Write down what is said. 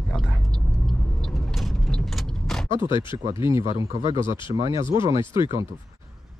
Jadę. A tutaj przykład linii warunkowego zatrzymania złożonej z trójkątów.